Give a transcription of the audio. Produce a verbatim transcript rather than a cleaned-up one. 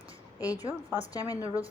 এই যে ফার্স্টে আমি নুডলস।